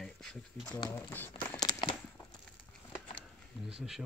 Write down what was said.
$60. Is this a show?